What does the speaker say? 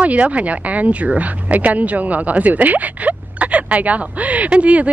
我遇到朋友 Andrew 係跟蹤我，講笑啫。大家好，跟住呢度都。